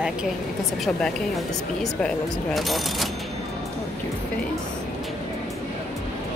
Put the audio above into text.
Backing, conceptual backing of this piece, but it looks incredible. Oh, cute face.